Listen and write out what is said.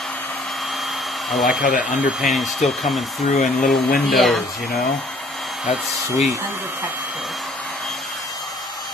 I like how that underpainting is still coming through in little windows, you know? That's sweet. Tons of textures.